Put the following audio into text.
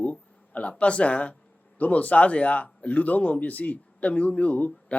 ဟလာပိုက်ဆံသို့မဟုတ်စားစရာလူသုံးကုန်ပစ္စည်းတစ်မျိုးမျိုးဒါ။